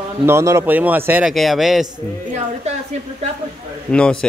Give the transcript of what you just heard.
No, no lo pudimos hacer aquella vez. Y ahorita siempre está, pues. No sé.